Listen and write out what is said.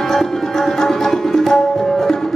(no speech)